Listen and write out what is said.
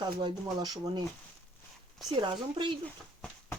Розказувала і думала, що вони всі разом прийдуть.